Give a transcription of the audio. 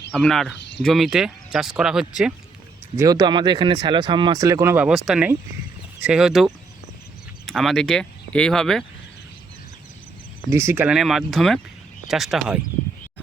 আপনার জমিতে চাষ করা হচ্ছে। যেহেতু আমাদের এখানে শ্যালো সাবমার্সিবলের কোনো ব্যবস্থা নেই, সেহেতু আমাদেরকে এইভাবে ডিসি ক্যানেলের মাধ্যমে চাষটা হয়।